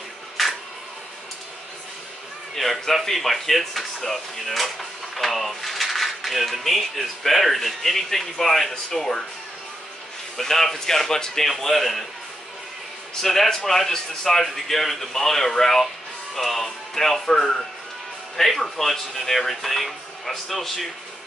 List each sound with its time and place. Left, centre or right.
0.4 s camera: centre
2.5 s speech: centre
10.3 s speech: centre
13.1 s speech: centre
17.4 s speech: centre
18.3 s speech: centre